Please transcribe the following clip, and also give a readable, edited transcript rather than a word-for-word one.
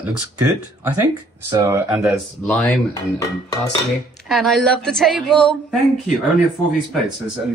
It looks good, I think. So, and there's lime and parsley. And I love the table. Thank you. I only have 4 of these plates, so it's only